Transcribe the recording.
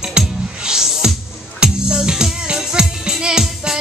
So scared of breaking it, but.